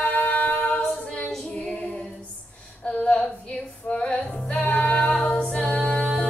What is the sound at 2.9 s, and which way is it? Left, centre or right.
Music, left.